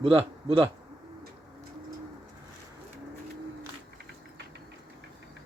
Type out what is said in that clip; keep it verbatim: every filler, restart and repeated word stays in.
Buda, Buda.